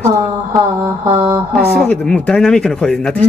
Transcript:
はあはあはあ。すごくもうダイナミックな声になってき